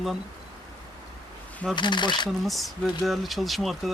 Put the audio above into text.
Merhum başkanımız ve değerli çalışma arkadaşlarımız.